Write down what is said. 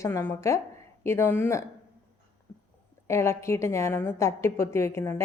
നമുക്ക് ഇതൊന്ന് ഇളക്കിയിട്ട് ഞാനൊന്ന് തട്ടിപ്പൊത്തി വെക്കുന്നുണ്ട്.